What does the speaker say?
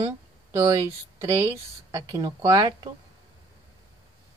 1, 2, 3, aqui no quarto.